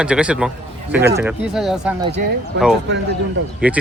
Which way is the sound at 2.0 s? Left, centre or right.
Centre.